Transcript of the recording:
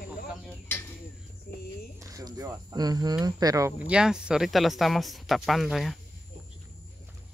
Se hundió bastante. Pero ya, ahorita lo estamos tapando ya.